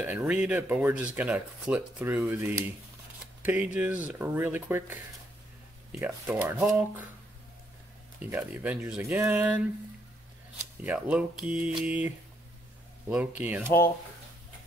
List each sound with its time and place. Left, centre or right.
0.0 s speech: centre
8.2 s speech: centre
10.9 s speech: centre
13.1 s speech: centre